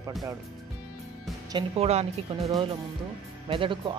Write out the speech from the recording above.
పడ్డాడు. చనిపోవడానికి కొన్ని రోజుల ముందు మెదడుకు.